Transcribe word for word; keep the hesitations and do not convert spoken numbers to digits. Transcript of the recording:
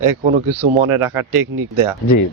কোনো কিছু মনে রাখার টেকনিক দেয়া। জি।